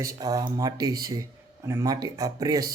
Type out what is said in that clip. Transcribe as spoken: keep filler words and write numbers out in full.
આ માટી છે અને માટી આ પ્રેસ.